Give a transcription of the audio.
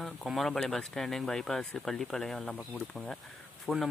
Kumarapalayam bus standing, bypass, Pallipalayam எல்லாம் பக்கம் கொடுப்பாங்க. ஃபோன்.